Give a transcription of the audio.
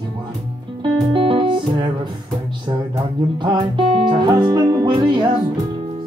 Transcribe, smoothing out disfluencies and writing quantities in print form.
Sarah French served onion pie to husband William.